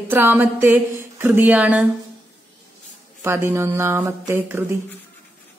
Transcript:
എത്രാമത്തെ കൃതിയാണ്? 11-ാമത്തെ കൃതി.